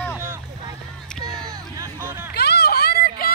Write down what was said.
Go, Hunter, go!